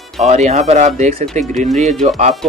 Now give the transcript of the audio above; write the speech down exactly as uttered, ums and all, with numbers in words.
और यहाँ पर आप देख सकते हैं ग्रीनरी जो आपको।